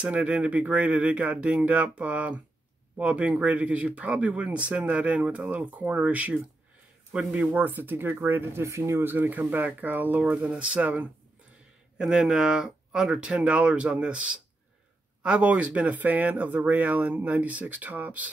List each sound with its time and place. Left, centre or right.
0.0 s speech: right
7.3 s speech: right
8.6 s speech: right
9.0 s speech: right
10.3 s speech: right
12.0 s speech: centre
13.2 s speech: right